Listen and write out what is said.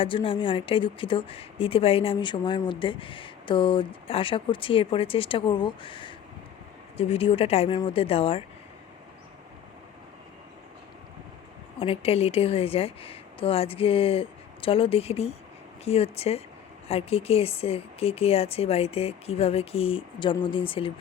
তার জন্য আমি অনেকটাই দুঃখিত, দিতে পারি না আমি সময়ের মধ্যে। তো আশা করছি এরপরে চেষ্টা করব যে ভিডিওটা টাইমের মধ্যে দেওয়ার। অনেকটাই লেটে হয়ে যায়। তো আজকে চলো দেখে নিই কী হচ্ছে আর কে কে এসছে, কে কে আছে বাড়িতে, কিভাবে কি জন্মদিন সেলিব্রেট।